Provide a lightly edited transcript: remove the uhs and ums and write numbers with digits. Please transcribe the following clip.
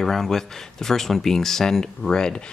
Around with. The first one being SendRed.